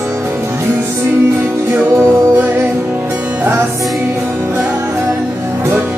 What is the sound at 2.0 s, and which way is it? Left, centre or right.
Music, right.